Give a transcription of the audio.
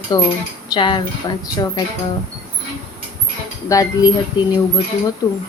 તો 4, 5, 6 કંઈક ગાદલી હતી ને એવું બધું હતું.